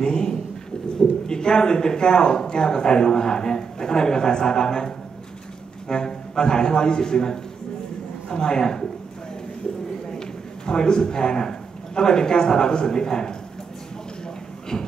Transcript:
นี้ อีกแก้วหนึ่งเป็นแก้วกาแฟในโรงอาหารเนี่ยแต่ข้างในเป็นกาแฟซาบักนะ มาถ่ายให้120ซื้อไหม ทำไมอ่ะ ทำไมรู้สึกแพงอ่ะทำไมเป็นแก้วซาบักรู้สึกไม่แพง?